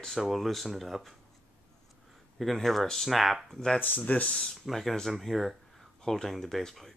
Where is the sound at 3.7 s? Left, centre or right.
Left.